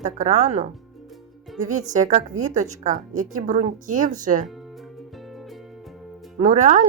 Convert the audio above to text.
Так рано. Дивіться, яка квіточка, які бруньки вже. Ну, реально.